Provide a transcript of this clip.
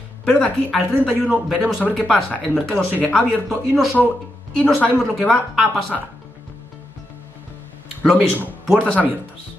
Pero de aquí al 31 veremos a ver qué pasa. El mercado sigue abierto y no sabemos lo que va a pasar. Lo mismo, puertas abiertas.